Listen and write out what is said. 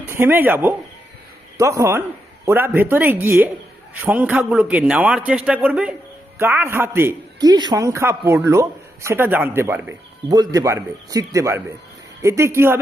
থেমে যাব, তখন ওরা ভেতরে গিয়ে সংখ্যাগুলোকে নেওয়ার চেষ্টা করবে, কার হাতে কি সংখ্যা পড়লো সেটা জানতে পারবে, বলতে পারবে, শিখতে পারবে। এতে কি হবে?